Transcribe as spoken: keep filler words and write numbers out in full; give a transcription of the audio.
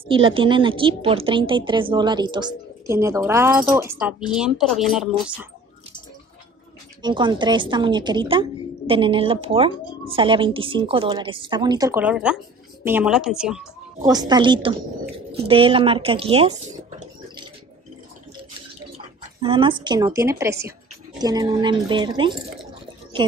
Y la tienen aquí por treinta y tres dolaritos. Tiene dorado, está bien, pero bien hermosa. Encontré esta muñequerita de Nene Lepore. Sale a veinticinco dólares. Está bonito el color, ¿verdad? Me llamó la atención. Costalito de la marca Guess. Nada más que no tiene precio. Tienen una en verde que